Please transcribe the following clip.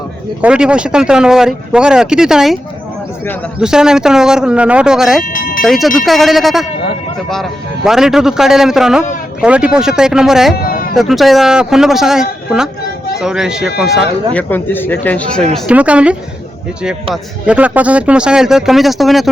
Quality पाहू शकता मित्रांनो. वगारी वगैरे किती होता नाही? दुसऱ्या नाही मित्रांनो, वगार नवट वगैरे आहे. तर हिचं दूध काय काढेल काका? 12 लिटर दूध काढायला मित्रांनो. क्वालिटी पाहू शकता, एक नंबर आहे. तर तुमचा एकदा फोन नंबर सांगा पुन्हा. 8459298126. किंमत काय म्हणली? याची 1.5. 1,05,000 किंमत सांगायला, तर कमी जास्त होईल.